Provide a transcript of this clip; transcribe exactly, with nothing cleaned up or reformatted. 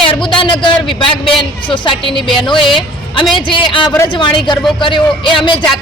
અર્બુદાનગર વિભાગ બેન સોસાયટીની બહેનોએ અમે જે આ વ્રજવાણી ગરબો કર્યો એ અમે જાતે.